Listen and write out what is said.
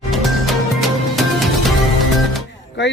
કઈ?